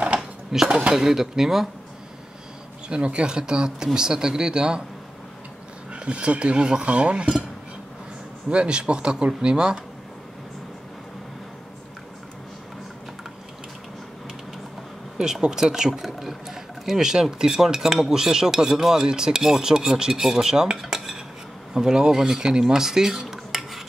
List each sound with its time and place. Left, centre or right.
0.5 s speech: centre
2.9 s speech: right
5.9 s speech: right
8.5 s speech: right
15.5 s speech: centre
20.7 s cutlery: centre
21.7 s speech: centre